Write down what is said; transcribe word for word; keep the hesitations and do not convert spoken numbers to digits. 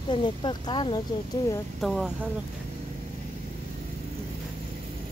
Cái này bắt cá nó chỉ tôi tua hết rồi.